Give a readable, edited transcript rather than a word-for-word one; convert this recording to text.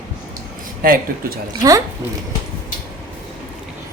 হ্যাঁ, একটু একটু ঝাল। হ্যাঁ।